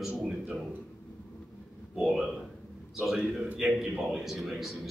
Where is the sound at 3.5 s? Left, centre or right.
Centre.